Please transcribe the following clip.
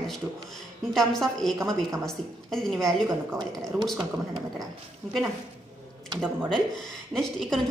-2 in terms of a comma b comma c. అయితే దీని value కనుక్కోవాలి. ఇక్కడ రూట్స్ కనుక్కోమంటున్నాం ఇక్కడ. ఓకేనా? ఇదొక మోడల్. నెక్స్ట్ ఇక్కడ నుంచి.